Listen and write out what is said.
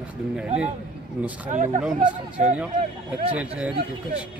خدمنا عليه النسخة الأولى والنسخة الثانية، الثالثة هذه كتشكل.